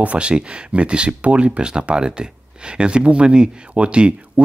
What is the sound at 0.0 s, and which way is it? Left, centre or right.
Speech, right.